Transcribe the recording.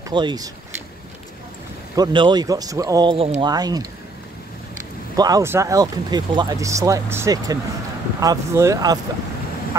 Please. But no, you've got to do it all online. But how's that helping people that are dyslexic and have